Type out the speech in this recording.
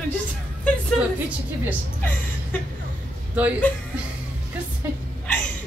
Dur, 3, 2, 1. Doy. Kız.